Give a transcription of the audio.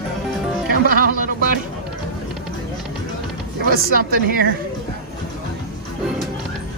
Come on, little buddy. Give us something here.